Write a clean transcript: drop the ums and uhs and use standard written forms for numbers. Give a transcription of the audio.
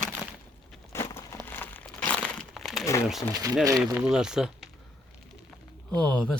Görüyorsunuz nereyi buldularsa. Oh, ben.